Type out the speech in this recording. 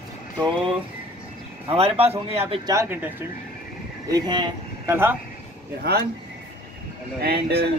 तो हमारे पास होंगे यहाँ पे 4 कंटेस्टेंट। एक हैं तलहा, इरहान एंड।